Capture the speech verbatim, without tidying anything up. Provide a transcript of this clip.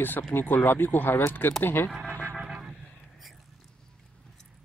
इस अपनी कोलराबी को हार्वेस्ट करते हैं।